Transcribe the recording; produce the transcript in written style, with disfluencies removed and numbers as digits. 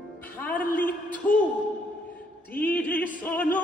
Parli tu di disonore.